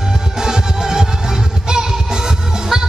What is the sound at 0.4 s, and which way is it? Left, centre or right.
Music, centre.